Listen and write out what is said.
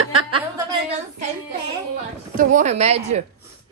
Eu não tô aguentando ficar em pé. Tomou remédio?